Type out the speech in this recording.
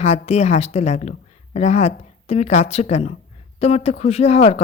হাত দিয়ে হাসতে লাগলো। রাহাত, তুমি কাঁদছো কেন? তোমার তো খুশি হওয়ার।